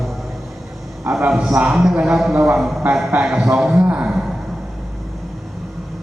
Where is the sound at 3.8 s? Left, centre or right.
Centre.